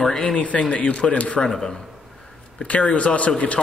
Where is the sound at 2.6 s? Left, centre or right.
Left.